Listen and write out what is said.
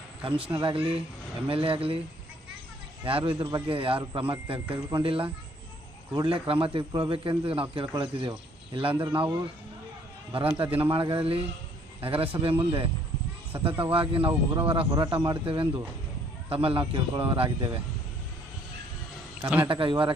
Commissioner ಆಗಲಿ, MLA ಆಗಲಿ, ಯಾರೂ ಇದ್ರ ಬಗ್ಗೆ ಯಾರು ಕ್ರಮ ತೆಗೆದುಕೊಂಡಿಲ್ಲ. ಕೂಡಲೇ ಕ್ರಮ ತೆಗೆದುಕೊಳ್ಬೇಕೆಂದು ನಾವು ಕೇಳ್ಕೊಳ್ತಿದ್ದೆವು. ಇಲ್ಲಾಂದ್ರೆ ನಾವು ಬರೋಂಥ ದಿನಮಾನಗಳಲ್ಲಿ ನಗರಸಭೆ ಮುಂದೆ ಸತತವಾಗಿ ನಾವು ಉಗ್ರವಾದ ಹೋರಾಟ ಮಾಡ್ತೇವೆಂದು ತಮ್ಮಲ್ಲಿ ನಾವು ಕೇಳ್ಕೊಳ್ಳೋರಾಗಿದ್ದೇವೆ. ಕರ್ನಾಟಕ ಯುವ.